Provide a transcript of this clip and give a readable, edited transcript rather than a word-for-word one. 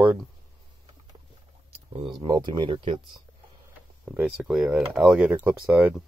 One of those multimeter kits. And basically, I had an alligator clip side.